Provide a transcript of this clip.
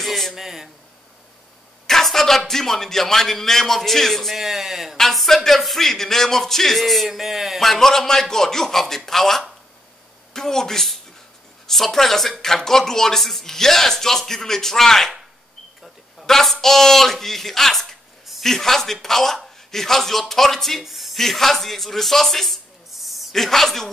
Amen. Cast out that demon in their mind in the name of Jesus. Amen. And set them free in the name of Jesus. Amen. My Lord and my God, you have the power. People will be surprised. I said, can God do all these things? Yes, just give him a try. That's all he asked. He has the power. He has the authority. Yes. He has the resources. Yes. He has the